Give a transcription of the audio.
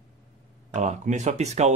Olha lá, começou a piscar o